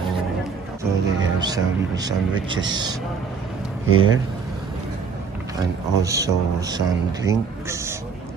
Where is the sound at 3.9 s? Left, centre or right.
Right.